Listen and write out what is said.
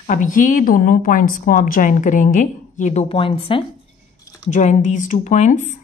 अब ये दोनों पॉइंट्स को आप ज्वाइन करेंगे, ये दो पॉइंट्स हैं, join these 2 points.